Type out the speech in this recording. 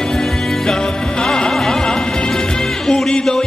우리도.